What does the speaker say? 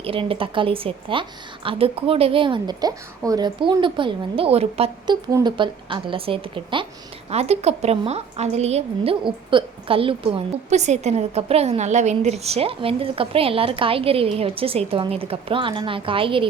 2 தக்காளி சேர்த்தேன். அது கூடவே வந்துட்டு ஒரு பூண்டு பல் வந்து ஒரு 10 பூண்டு பல் அதில் சேர்த்துக்கிட்டேன். அதுக்கப்புறமா அதுலேயே வந்து உப்பு, கல் உப்பு வந்து உப்பு சேர்த்துனதுக்கப்புறம் அது நல்லா வெந்துருச்சு. வெந்ததுக்கப்புறம் எல்லோரும் காய்கறி வேக வச்சு சேர்த்துவாங்க இதுக்கப்புறம். ஆனால் நான் காய்கறி.